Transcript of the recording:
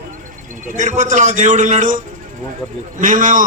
తిరుపతిలో దేవుడు ఉన్నాడు. మేమేమో.